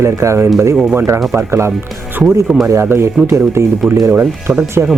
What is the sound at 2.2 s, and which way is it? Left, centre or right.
Speech, right.